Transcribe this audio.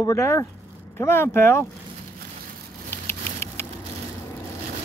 Over there. Come on, pal.